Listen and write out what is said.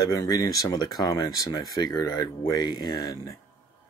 I've been reading some of the comments and I figured I'd weigh in.